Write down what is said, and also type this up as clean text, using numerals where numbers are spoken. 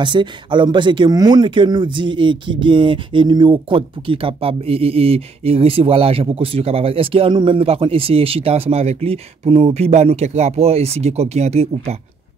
Pase. Alò, m panse ke moun ke nou di e ki gen e nimewo kont pou ki kapab e resevwa lajan pou konstriksyon kapab avanse. Èske an nou menm nou pa konn eseye chita ansanm avèk li pou nou pi ba nou kèk rapò e si gen kòb ki antre ou pa?